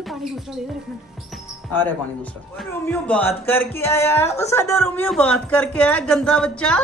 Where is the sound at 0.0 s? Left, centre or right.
Centre.